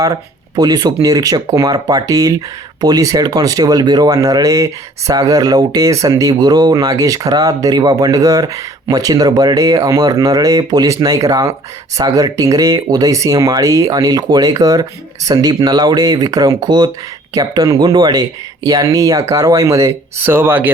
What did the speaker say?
Police उपनिरीक्षक Kumar Patil, police head constable Biroba Narale, Sagar Lavate, Sandeep Gurav, Nagesh Kharat, Dariba Bandgar, Machhindra Barde, Amar Narale, police Naik Sagar Tingre, Udaysinh Mali, Anil Kolekar, Sandeep Nalawade, Vikram Khot, captain Gundwade यांनी या कारवाईमध्ये सहभाग घेतला.